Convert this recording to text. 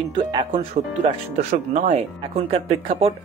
কিন্তু এখন 70-80 দশক নয়, এখনকার প্রেক্ষাপট।